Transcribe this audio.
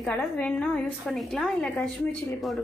Colour வேணும்னா use பண்ணிக்கலாம், இல்லை காஷ்மீர் சில்லி பவுடர்.